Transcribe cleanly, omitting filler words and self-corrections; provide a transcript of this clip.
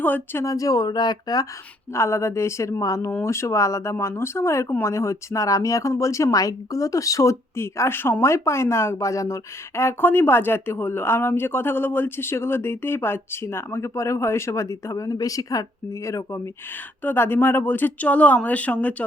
হচ্ছে না যে ওরা একটা আলাদা দেশের মানুষ বা আলাদা মানুষ, আমার এরকম মনে হচ্ছে না। আর আমি এখন বলছি মাইকগুলো তো সত্যি, আর সময় পায় না বাজানোর, এখনই বাজাতে হলো। আর আমি যে কথাগুলো বলছি সেগুলো দিতেই পারছি না, আমাকে পরে ভয়েস ওভার দিতে হবে, মানে বেশি খাটনি এরকমই। তো দাদিমারা বলছে চলো আমাদের সঙ্গে চলো।